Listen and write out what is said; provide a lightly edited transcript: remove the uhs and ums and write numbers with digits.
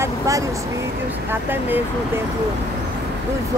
Vários vídeos, até mesmo dentro dos